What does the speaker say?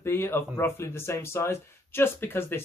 be of roughly the same size, just because this